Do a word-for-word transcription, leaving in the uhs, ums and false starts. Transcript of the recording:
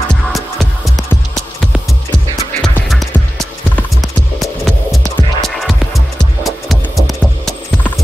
(no speech)